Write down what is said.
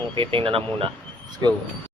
Titingnan na muna. Let's go.